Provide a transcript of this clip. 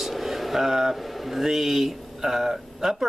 The upper